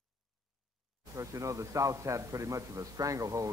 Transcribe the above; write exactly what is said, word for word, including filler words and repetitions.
Of course, you know, the South's had pretty much of a stranglehold.